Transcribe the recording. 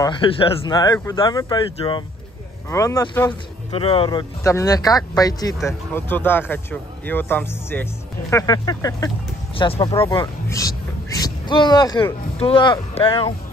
Я знаю, куда мы пойдем. Вон на тот прорубь. Там мне как пойти-то? Вот туда хочу. И вот там сесть. Сейчас попробуем. Что нахер? Туда.